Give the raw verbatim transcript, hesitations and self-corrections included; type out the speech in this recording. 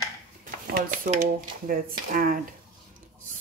Also, let's add.